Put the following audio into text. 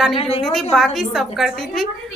नहीं ढूंढती थी, बाकी सब करती थी।